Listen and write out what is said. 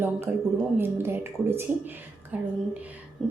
লঙ্কার গুঁড়ো আমি এর মধ্যে অ্যাড করেছি, কারণ।